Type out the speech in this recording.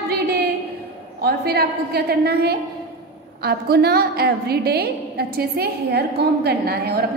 Every day. और फिर आपको क्या करना है, आपको ना एवरी डे अच्छे से हेयर कॉम्ब करना है और अपने।